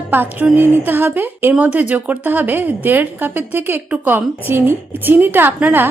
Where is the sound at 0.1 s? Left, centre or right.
Right.